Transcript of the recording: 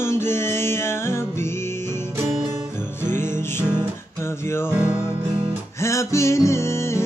Someday I'll be the vision of your happiness.